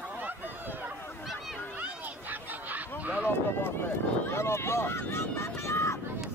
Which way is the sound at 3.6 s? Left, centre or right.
Left.